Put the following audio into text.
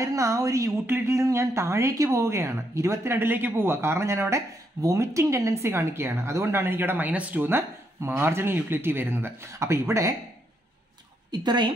ആ ഒരു യൂട്ടിലിറ്റിയിൽ നിന്ന് ഞാൻ താഴേക്ക് പോവുകയാണ്, 22ലേക്ക് പോവുക. കാരണം ഞാൻ അവിടെ വൊമിറ്റിംഗ് ടെൻഡൻസി കാണിക്കുകയാണ്. അതുകൊണ്ടാണ് എനിക്കിവിടെ -2 എന്ന് മാർജിനൽ യൂട്ടിലിറ്റി വരുന്നത്. അപ്പോൾ ഇവിടെ ഇത്രയും.